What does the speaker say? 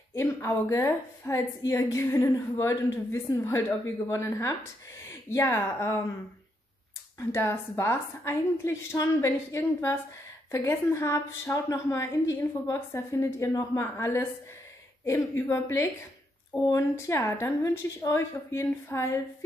im Auge, falls ihr gewinnen wollt und wissen wollt, ob ihr gewonnen habt. Ja, das war's eigentlich schon. Wenn ich irgendwas vergessen habe, schaut nochmal in die Infobox, da findet ihr nochmal alles im Überblick. Und ja, dann wünsche ich euch auf jeden Fall